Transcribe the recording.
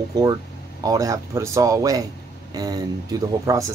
Cord, all to have to put a saw away and do the whole process.